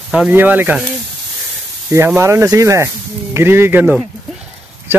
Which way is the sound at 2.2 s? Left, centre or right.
Right.